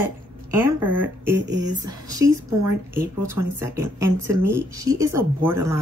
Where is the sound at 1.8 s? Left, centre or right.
Centre.